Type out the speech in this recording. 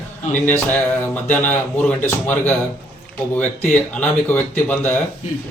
ನಿನ್ನೆ ಮಧ್ಯಾಹ್ನ 3 ಗಂಟೆ ಸುಮಾರ್ಗ ಒಬ್ಬ ವ್ಯಕ್ತಿ, ಅನಾಮಿಕ ವ್ಯಕ್ತಿ ಬಂದ.